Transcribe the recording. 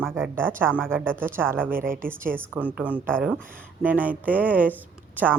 చామగడ్డతో చాలా వెరైటీస్ చేసుకుంటూ ఉంటారు. నేనైతే.